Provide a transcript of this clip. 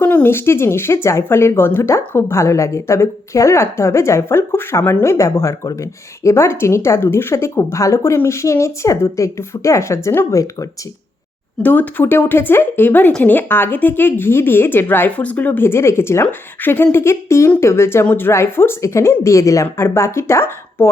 কোনো মিষ্টি জিনিসে জায়ফলের গন্ধটা খুব ভালো লাগে, তবে খেয়াল রাখতে হবে জায়ফল খুব সামান্যই ব্যবহার করবেন। এবার চিনিটা দুধের সাথে খুব ভালো করে মিশিয়ে নিচ্ছি আর দুধটা একটু ফুটে আসার জন্য ওয়েট করছি। দুধ ফুটে উঠেছে। এবার এখানে আগে থেকে ঘি দিয়ে যে ড্রাই ফ্রুটসগুলো ভেজে রেখেছিলাম সেখান থেকে 3 টেবিল চামচ ড্রাই ফ্রুটস এখানে দিয়ে দিলাম, আর বাকিটা।